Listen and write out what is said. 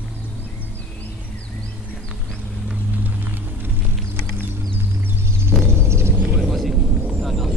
Terima kasih.